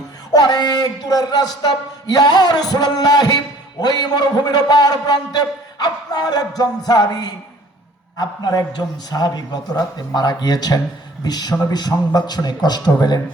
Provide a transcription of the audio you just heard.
অনেক দূরের রাস্তা, ইয়া রাসূলুল্লাহ, ওই মরুভূমির পার প্রান্তে আপনার একজন সাহাবী গত রাতে মারা গিয়েছেন। বিশ্বনবী সংবাদ শুনে কষ্ট পেলেন।